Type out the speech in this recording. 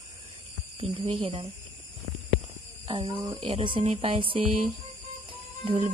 পিন্ধোৱেই সেইডাল। আৰু এইটো চিনি পাইছেই ঢোল।